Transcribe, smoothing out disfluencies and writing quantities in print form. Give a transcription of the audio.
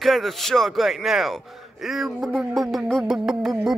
Kind of shark right now.